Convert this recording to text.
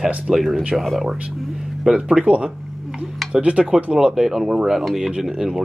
Test later and show how that works. But it's pretty cool, huh? So just a quick little update on where we're at on the engine, and we're